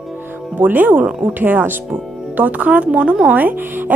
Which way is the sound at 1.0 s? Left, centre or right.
Right.